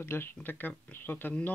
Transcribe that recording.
Что-то.